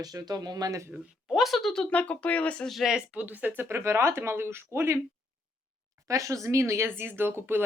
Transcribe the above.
Тому в мене посуду тут накопилося, жесть, буду все це прибирати, малий у школі. В першу зміну я з'їздила, купила.